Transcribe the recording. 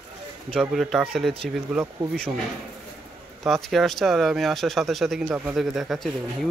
জয়পুরের টার্সেলের থ্রি পিসগুলো খুবই সুন্দর। তো আজকে আসছে, আর আমি আসার সাথে সাথে কিন্তু আপনাদেরকে দেখাচ্ছি। দেখুন, হিউজ।